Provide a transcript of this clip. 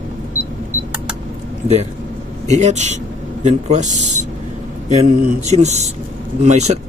There, AH, then press. And since my set